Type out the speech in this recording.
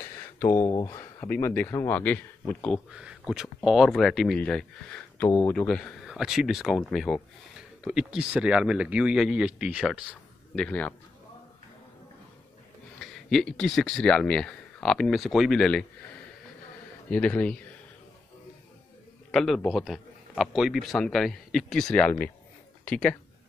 तो अभी मैं देख रहा हूँ आगे मुझको कुछ और वैरायटी मिल जाए तो जो कि अच्छी डिस्काउंट में हो। तो 21 रियाल में लगी हुई है जी ये टी शर्ट्स, देख लें आप, ये 21-21 रियाल में है। आप इनमें से कोई भी ले लें। ये देख लें, कलर बहुत हैं, आप कोई भी पसंद करें 21 रियाल में, ठीक है।